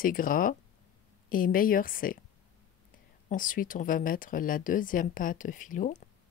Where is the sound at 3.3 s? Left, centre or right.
Left.